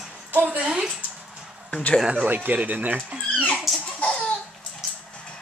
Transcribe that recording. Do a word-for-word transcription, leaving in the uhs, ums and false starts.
Oh, what the heck? I'm trying not to like get it in there.